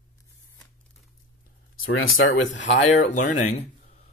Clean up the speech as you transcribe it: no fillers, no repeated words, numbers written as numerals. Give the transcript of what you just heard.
So we're going to start with Higher Learning.